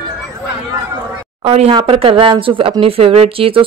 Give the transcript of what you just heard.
और यहाँ पर कर रहा है अंशु अपनी फेवरेट चीज़, तो।